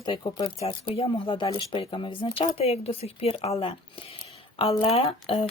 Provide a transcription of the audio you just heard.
Та й купив цяцьку. Я могла далі шпильками відзначати, як до сих пір, але.